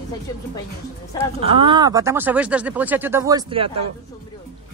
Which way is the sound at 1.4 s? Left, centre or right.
Centre.